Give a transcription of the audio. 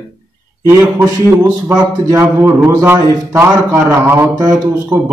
ये खुशी उस वक्त जब वो रोज़ा इफ्तार कर रहा होता है तो उसको।